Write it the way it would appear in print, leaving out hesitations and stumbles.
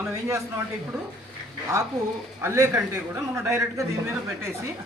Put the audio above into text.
మనం ఏం చేస్తున్నాం అంటే ఇప్పుడు ఆకు అల్లే కంటే కూడా మనం డైరెక్ట్గా దీని మీద పెట్టేసి.